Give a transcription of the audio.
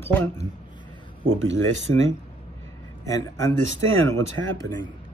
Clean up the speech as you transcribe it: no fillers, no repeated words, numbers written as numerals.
Important will be listening and understand what's happening.